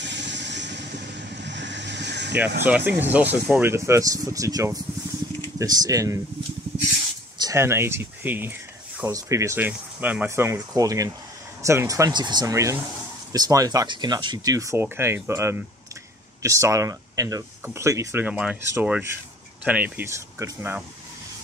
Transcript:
Yeah, so I think this is also probably the first footage of this in 1080p, because previously my phone was recording in 720 for some reason, despite the fact it can actually do 4K, but just so I don't end up completely filling up my storage, 1080p is good for now.